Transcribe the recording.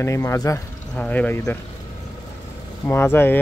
आणि माझा हा आहे भाई, इधर माझा आहे.